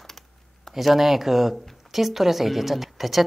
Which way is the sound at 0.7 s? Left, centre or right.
Centre.